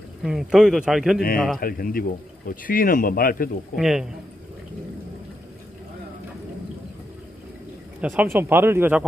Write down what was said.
더위도 잘 견딘다. 네, 잘 견디고 뭐 추위는 뭐 말할 필요도 없고. 예. 자, 삼촌 발을 네가 자꾸.